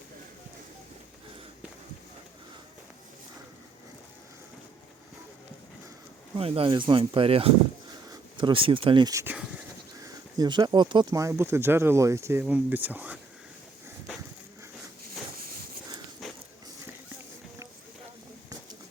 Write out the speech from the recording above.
Ну і далі знову імперія трусів та лівчиків. І вже от-от має бути джерело, яке я вам обіцяв.